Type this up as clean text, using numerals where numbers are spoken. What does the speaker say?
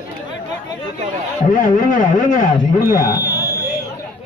ஐயா இருங்க இருங்க இருங்க.